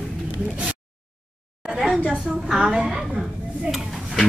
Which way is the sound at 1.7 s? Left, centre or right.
Centre.